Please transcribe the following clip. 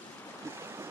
(no speech)